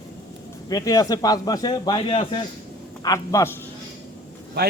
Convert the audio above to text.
পেটে আছে 5 মাসে, বাইরে আছে 8 মাস।